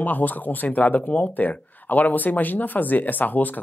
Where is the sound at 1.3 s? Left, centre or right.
Left.